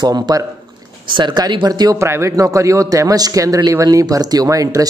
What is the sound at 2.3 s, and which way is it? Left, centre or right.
A man's voice, right.